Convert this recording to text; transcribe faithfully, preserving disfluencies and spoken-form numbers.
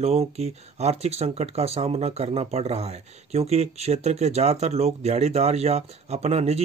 लोगों की आर्थिक संकट का सामना करना पड़ रहा है, क्योंकि क्षेत्र के ज़्यादातर लोग दिहाड़ीदार या अपना निजी।